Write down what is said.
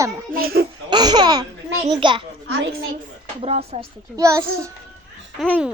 Niga. Brawl Stars'taki. Yok.